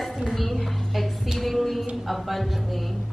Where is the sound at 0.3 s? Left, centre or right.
Centre.